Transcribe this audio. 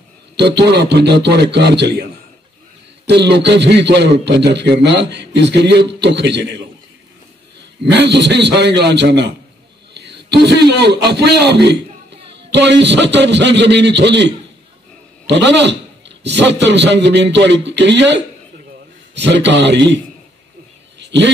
ते थुआढ़ा पंजा थुआढ़े घर चली जाना, ते लोकें फिरी थुआढ़े पर पंजा फेरना। इस करियै धोखे च नेईं र'वो। में तुसें सारें गलाना चाह्न्नां, तुसीं लोक अपने आप गी, थुआढ़ी 70% जमीन इत्थों दी, पता ना, 70% जमीन थुआढ़ी केह्ड़ी ऐ? सरकारी।